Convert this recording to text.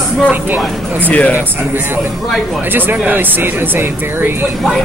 Thinking of something else is going to happen. I just don't really see it as a very